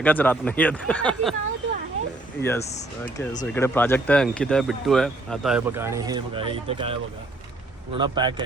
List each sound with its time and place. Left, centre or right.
0.0 s speech: centre
2.4 s speech: centre
2.6 s speech: centre
3.4 s speech: centre
7.9 s speech: centre